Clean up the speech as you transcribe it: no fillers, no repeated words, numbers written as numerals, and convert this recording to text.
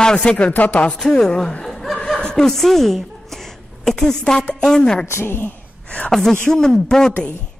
Have sacred totos too. You see, it is that energy of the human body.